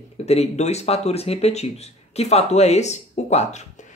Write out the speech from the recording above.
Eu terei dois fatores repetidos. Que fator é esse? O 4.